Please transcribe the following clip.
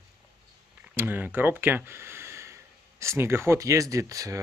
коробке. Снегоход ездит.